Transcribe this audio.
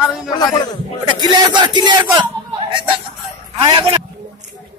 ওটা ক্লিয়ার কর, ক্লিয়ার কর। এখন।